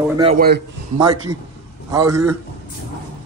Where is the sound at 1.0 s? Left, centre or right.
Centre.